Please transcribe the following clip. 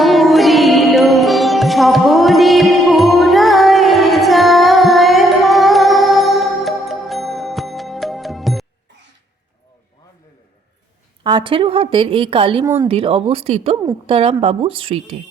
পুরিল সকলে ফুরায় যায় মা। 18 হাতের এই কালী মন্দির অবস্থিত মুক্তারাম বাবু স্ট্রিটে।